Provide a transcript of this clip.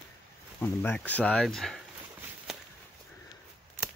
On the back sides.